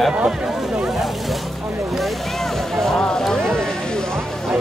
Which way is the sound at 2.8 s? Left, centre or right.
Centre.